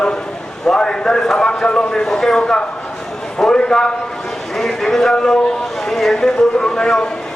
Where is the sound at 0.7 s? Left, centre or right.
Centre.